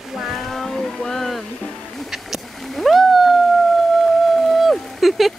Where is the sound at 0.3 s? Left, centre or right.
Centre.